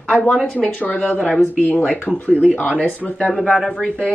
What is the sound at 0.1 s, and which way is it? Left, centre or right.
Speech, centre.